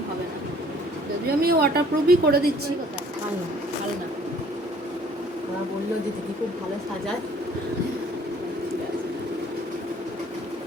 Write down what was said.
হবে না, যদিও আমি ওয়াটারপ্রুফই করে দিচ্ছি। কালনা। কালনা। ওরা বললো যে দিদি খুব ভালো সাজায়। ঠিক আছে।